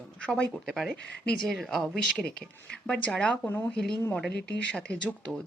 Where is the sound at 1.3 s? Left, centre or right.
Centre.